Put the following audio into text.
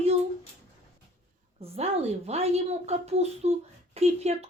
Заливаємо капусту кип'ятком.